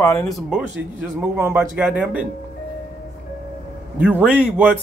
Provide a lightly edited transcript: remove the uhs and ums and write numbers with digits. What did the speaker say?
And it's some bullshit. You just move on about your goddamn business. You read what